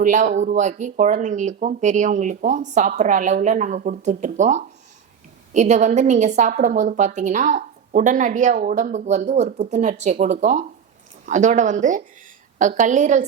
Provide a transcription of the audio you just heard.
உருவாக்கி குழந்தைங்களுக்கும் பெரியவங்களுக்கும் சாப்பிட்ற அளவில் நாங்கள் கொடுத்துட்ருக்கோம். இதை வந்து நீங்கள் சாப்பிடும்போது பார்த்தீங்கன்னா உடனடியாக உடம்புக்கு வந்து ஒரு புத்துணர்ச்சியை கொடுக்கும். அதோட வந்து கல்லீரல்.